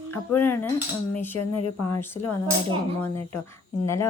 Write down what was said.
അപ്പോഴാണ് മീഷോന്നൊരു പാഴ്സൽ വന്ന കാര്യം ഓർമ്മ വന്നു കേട്ടോ. ഇന്നലെ.